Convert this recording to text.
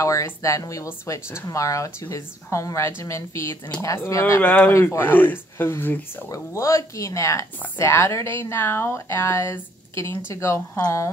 Hours. Then we will switch tomorrow to his home regimen feeds, and he has to be on that for 24 hours. So we're looking at Saturday now as getting to go home.